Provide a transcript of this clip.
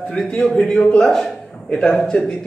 তৃতীয় video class, এটা হচ্ছে দ্বিতীয়।